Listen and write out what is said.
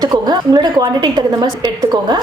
எடுத்துக்கோங்க. உங்களோட குவான்டிட்டிக்கு தகுந்த மாதிரி எடுத்துக்கோங்க.